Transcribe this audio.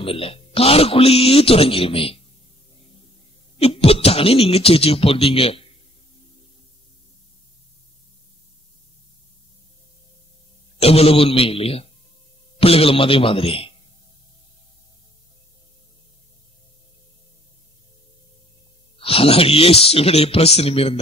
இல்ல, காருக்குள்ளேயே தொடங்கிருமே. இப்பத்தானே நீங்க சேர்ச்சுக்கு போட்டீங்க. எவ்வளவு உண்மை இல்லையா? பிள்ளைகளும் அதே மாதிரி. ஆனால் இயேசுடைய பிரசன்னம் இருந்த.